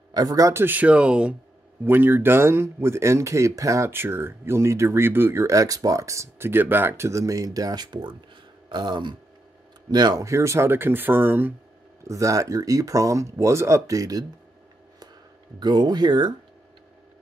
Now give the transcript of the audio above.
I forgot to show, when you're done with NKPatcher, you'll need to reboot your Xbox to get back to the main dashboard. Now, here's how to confirm that your EEPROM was updated. Go here.